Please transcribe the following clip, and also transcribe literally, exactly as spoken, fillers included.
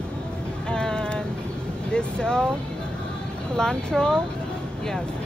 And they sell cilantro. Yes.